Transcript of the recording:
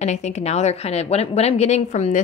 And I think now they're kind of, what I'm getting from this